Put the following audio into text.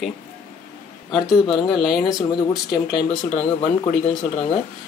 Okay, அடுத்தது பாருங்கள், லைனஸ் சொல்லும்போது would stem climber சொல்கிறாங்க, வன் கொடிகள்னு சொல்கிறாங்க.